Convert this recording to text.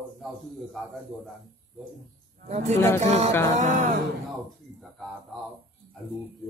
နဝ်ꩻထွူကာႏတဝ်း ဒေါ့ꩻဒျာႏ။ နဝ်ꩻထွူတကာႏတဝ်း။ နဝ်ꩻထွူတကာႏတဝ်း။ အလိုꩻပျေ